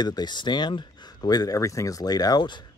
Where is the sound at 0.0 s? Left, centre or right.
Left.